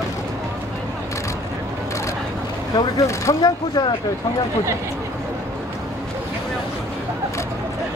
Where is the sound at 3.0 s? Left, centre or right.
Left.